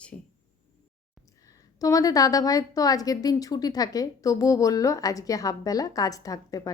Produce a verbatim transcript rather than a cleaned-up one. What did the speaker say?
তোমাদের দাদাভাইয়ের তো আজকের দিন ছুটি থাকে, তবুও বলল আজকে হাফবেলা কাজ থাকতে পারে।